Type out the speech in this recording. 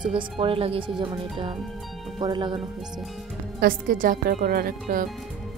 গাছ পরে লাগিয়েছি, যেমন এটা পরে লাগানো হয়েছে। আজকে জাকড়া করার একটা।